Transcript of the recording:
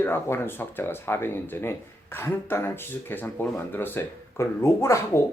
라고 하는 수학자가 400년 전에 간단한 지수 계산법을 만들었어요. 그걸 로그를 하고.